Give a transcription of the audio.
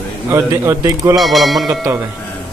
ওই দিকগুলো অবলম্বন করতে হবে। হ্যাঁ।